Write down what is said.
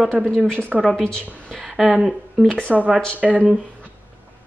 To będziemy wszystko robić, miksować.